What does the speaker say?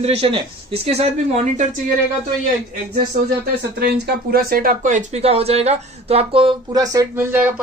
Generation है। इसके साथ भी मॉनिटर चाहिए रहेगा तो ये एडजस्ट हो जाता है। 17 इंच का पूरा सेट आपको HP का हो जाएगा, तो आपको पूरा सेट मिल जाएगा।